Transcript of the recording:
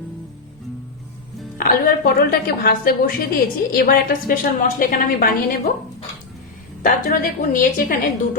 আলু আর পটলটাকে ভাজতে বসিয়ে দিয়েছি। এবার একটা স্পেশাল মশলা এখানে আমি বানিয়ে নেব। তার জন্য দেখুন নিয়েছি এখানে দুটো